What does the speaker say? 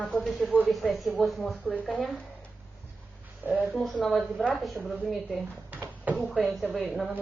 Позачерговій сесії восьмого скликання. Змушена вас зібрати, щоб розуміти, рухаємося ви на.